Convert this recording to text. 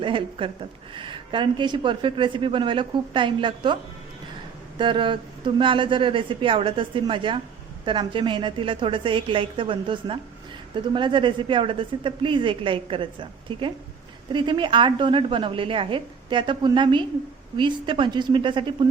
Help करतात, कारण की अशी परफेक्ट रेसिपी बनवायला खूप टाईम लागतो. तर तुम्हाला जर रेसिपी आवडत असतील माझ्या, तर आमच्या मेहनतीला थोडंसं एक लाईक तर बनतोच ना. तर तुम्हाला जर रेसिपी आवडत असेल तर प्लीज एक लाईक करत जा, ठीक आहे. तर इथे मी 8 डोनट बनवलेले आहेत. ते आता पुन्हा मी 20 ते 25 मिनिटासाठी पुन्हा.